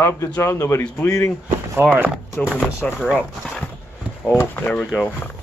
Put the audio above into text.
Good job. Nobody's bleeding. All right, let's open this sucker up. Oh, there we go.